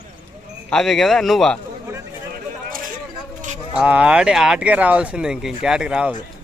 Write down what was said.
అదే కదా నువ్వా? ఆడే ఆటకే రావాల్సిందే, ఇంకేటికి రావు.